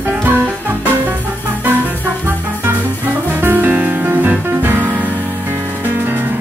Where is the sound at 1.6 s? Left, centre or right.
Right.